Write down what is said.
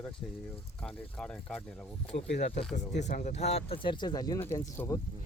पेक्षा हे कांदे काढण्याला सोपे जातात तसं ते सांगतात. हा, आता चर्चा झाली ना त्यांच्यासोबत.